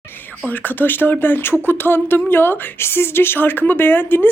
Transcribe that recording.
Arkadaşlar, ben çok utandım ya. Sizce şarkımı beğendiniz?